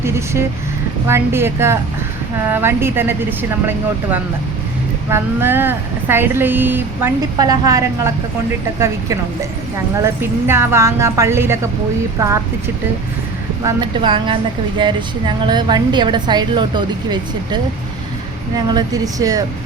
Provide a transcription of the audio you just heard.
തിരിച്ച് വണ്ടിയൊക്കെ വണ്ടി തന്നെ തിരിച്ച് നമ്മളിങ്ങോട്ട് വന്ന് സൈഡിൽ ഈ വണ്ടി പലഹാരങ്ങളൊക്കെ കൊണ്ടിട്ടൊക്കെ വിൽക്കണുണ്ട്. ഞങ്ങൾ പിന്നെ വാങ്ങാൻ പള്ളിയിലൊക്കെ പോയി പ്രാർത്ഥിച്ചിട്ട് വന്നിട്ട് വാങ്ങാമെന്നൊക്കെ വിചാരിച്ച് ഞങ്ങൾ വണ്ടി അവിടെ സൈഡിലോട്ട് ഒതുക്കി വെച്ചിട്ട് ഞങ്ങൾ തിരിച്ച്.